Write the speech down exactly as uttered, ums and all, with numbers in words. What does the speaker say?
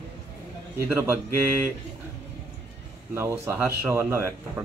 ಇದರ ಬಗ್ಗೆ ನಾವು ಸಹರ್ಷವನ್ನು ವ್ಯಕ್ತಪಡಿಸ್ತೀವಿ.